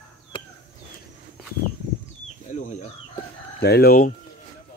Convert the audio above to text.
Để luôn hả vậy? Để luôn.